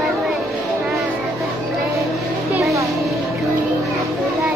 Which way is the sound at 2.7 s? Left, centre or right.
Right.